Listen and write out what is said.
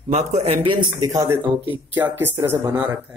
मैं आपको एम्बियंस दिखा देता हूँ कि क्या किस तरह से बना रखा है।